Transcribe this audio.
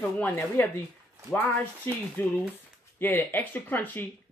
One now we have the Wise Cheese Doodles. Yeah, the extra crunchy.